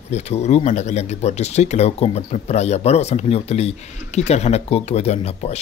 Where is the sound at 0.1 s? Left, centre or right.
Left.